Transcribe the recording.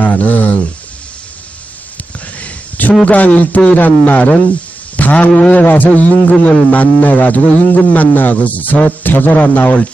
출강 1등이란 말은 당우에 가서 임금을 만나가지고 임금 만나서 되돌아 나올.